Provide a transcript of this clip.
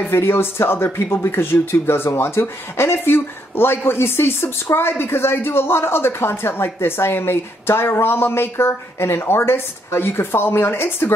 Videos to other people because YouTube doesn't want to. And if you like what you see, subscribe, because I do a lot of other content like this. I am a diorama maker and an artist. You could follow me on Instagram.